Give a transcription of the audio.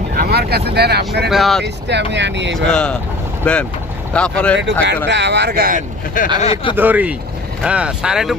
আমার কাছে দেন, আপনার আমি আনি এবার। দেন, তারপরে একটু গানটা আবার গান, আমি একটু ধরি। হ্যাঁ স্যার একটু।